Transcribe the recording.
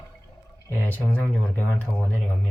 예, 정상적으로 배관을 타고 내려갑니다.